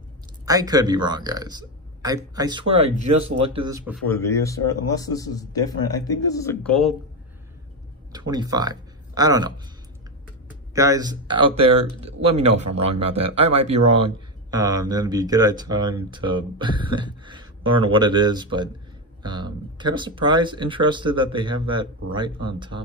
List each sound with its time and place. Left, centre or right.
0.5 s speech: centre
4.0 s speech: centre
8.1 s speech: centre
10.7 s speech: centre